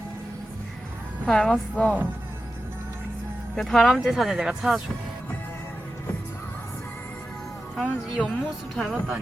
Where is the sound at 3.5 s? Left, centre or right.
Centre.